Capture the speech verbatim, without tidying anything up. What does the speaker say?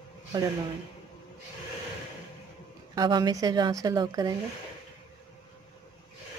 और नाइन। अब हम इसे यहाँ से लॉक करेंगे।